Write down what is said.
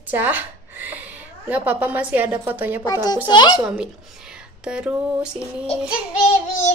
Pecah. Nggak apa-apa, masih ada fotonya, foto aku sama suami. Terus ini.